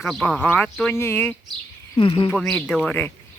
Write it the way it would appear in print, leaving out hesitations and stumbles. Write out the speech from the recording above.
Багато ні, помідори.